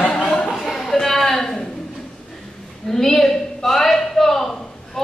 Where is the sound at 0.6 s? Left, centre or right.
Centre.